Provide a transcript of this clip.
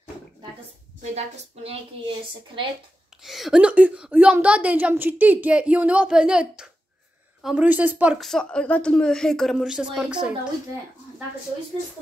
Păi dacă spuneai că e secret. Nu, eu am dat de am citit, e undeva pe net. Am reușit să sparg, tatăl meu e hacker, am reușit să sparg site. Da, dar uite, dacă te uiți pe